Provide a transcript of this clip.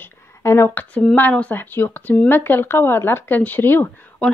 أنا وقت ما أنا وصاحبتي وقت ما كنلقاو هاد العرض كنشريوه.